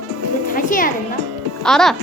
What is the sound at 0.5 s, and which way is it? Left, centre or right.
Speech, left.